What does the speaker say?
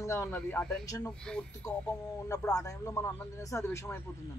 గా ఉన్నది, ఆ టెన్షన్ పూర్తి కోపము ఉన్నప్పుడు ఆ టైంలో మనం అన్నం తినేస్తే అది విషం అయిపోతుంది.